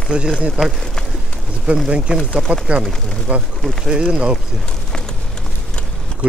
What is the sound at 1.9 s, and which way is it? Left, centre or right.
Speech, right.